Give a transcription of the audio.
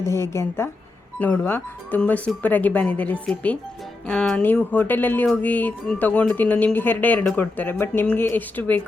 ಹೇಗೆ ಅಂತ ನೋಡುವ. ತುಂಬ ಸೂಪರಾಗಿ ಬಂದಿದೆ ರೆಸಿಪಿ. ನೀವು ಹೋಟೆಲಲ್ಲಿ ಹೋಗಿ ತೊಗೊಂಡು ತಿನ್ನೋದು ನಿಮಗೆ ಎರಡೇ ಎರಡು ಕೊಡ್ತಾರೆ, ಬಟ್ ನಿಮಗೆ ಎಷ್ಟು ಬೇಕು.